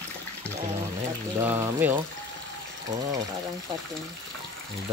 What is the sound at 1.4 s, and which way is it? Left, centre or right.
Speech, centre.